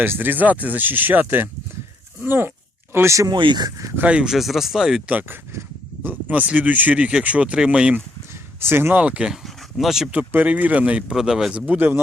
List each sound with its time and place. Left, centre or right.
0.0 s speech: right
4.0 s speech: centre
4.3 s speech: centre
6.0 s speech: right
8.6 s speech: right
9.0 s speech: right
9.3 s a sound: centre
10.1 s speech: right
11.1 s speech: centre
11.6 s speech: right